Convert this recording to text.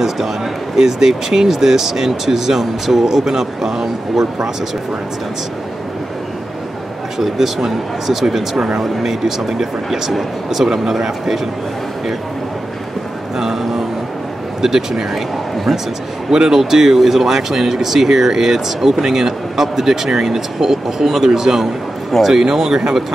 Has done is they've changed this into zone. So we'll open up a word processor, for instance. Actually, this one, since we've been screwing around with it, may do something different. Yes, it will. Let's open up another application here. The dictionary, for instance. What it'll do is it'll actually, and as you can see here, it's opening up the dictionary in its a whole other zone. Right. So you no longer have a